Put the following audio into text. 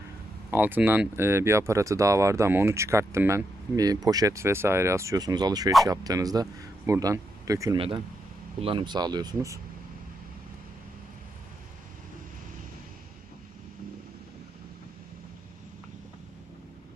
Altından bir aparatı daha vardı ama onu çıkarttım ben. Bir poşet vesaire asıyorsunuz alışveriş yaptığınızda buradan dökülmeden kullanım sağlıyorsunuz.